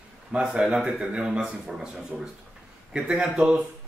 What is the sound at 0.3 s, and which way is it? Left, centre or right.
Speech, centre.